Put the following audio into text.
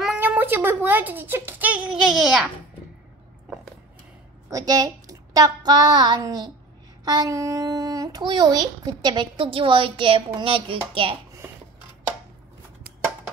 먹는 모습을 보여주지. 치키치키치키야. 그래, 이따가 아니 한 토요일 그때 메뚜기 월드에 보내줄게.